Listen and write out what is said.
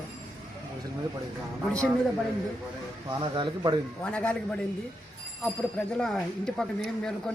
గుడిసెల మీద పడింది. గుడిసె మీద పడింది. వానగాలికి పడింది. వానగాలికి పడింది. అప్పుడు ప్రజల ఇంటి పక్క మేము మేలుకొని.